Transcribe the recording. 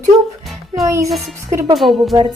YouTube, no i zasubskrybował, bo bardzo.